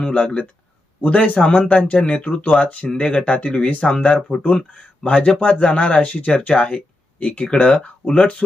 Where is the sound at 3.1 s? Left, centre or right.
Left.